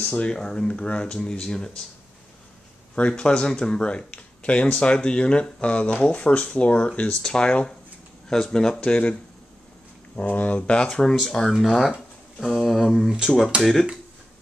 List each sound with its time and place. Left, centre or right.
0.0 s speech: left
0.3 s speech: centre
3.0 s speech: centre
10.1 s speech: left; by 11.6 s centre
11.6 s speech: centre